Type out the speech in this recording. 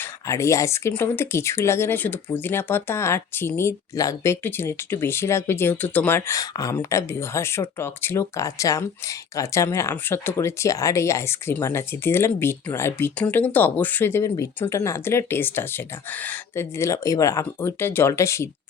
আর এই আইসক্রিমটার মধ্যে কিছুই লাগে না, শুধু পুদিনা পাতা আর চিনি লাগবে একটু, চিনিটা একটু বেশি লাগবে যেহেতু তোমার আমটা বিভৎস টক ছিল, কাঁচা আম, কাঁচা আমের আমসত্ত্ব করেছি। আর এই আইসক্রিম বানাচ্ছি, দিয়ে দিলাম বিট নুন। আর বিট নুনটা কিন্তু অবশ্যই দেবেন, বিট নুনটা না দিলে টেস্ট আসে না। তো দিয়ে দিলাম। এবার ওইটা জলটা।